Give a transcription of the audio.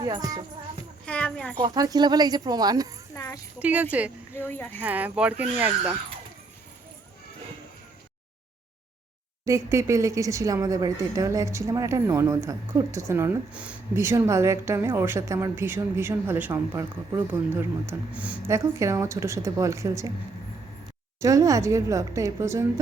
আসছো। হ্যাঁ, আমি আসবো। কথার খিলাফ হলে এই যে প্রমাণ। না, আসবো। ঠিক আছে? শীঘ্রই আসবো। হ্যাঁ, বরকে নিয়ে একদম। দেখতেই পেলে কি এসেছিল আমাদের বাড়িতে। এটা হলো অ্যাকচুয়ালি আমার একটা ননদ হয়, খুড়তুতো ননদ, ভীষণ ভালো একটা মেয়ে। ওর সাথে আমার ভীষণ ভীষণ ভালো সম্পর্ক, পুরো বন্ধুর মতন। দেখো কিরম আমার ছোটোর সাথে বল খেলছে। চলো আজকের ব্লগটা এ পর্যন্ত।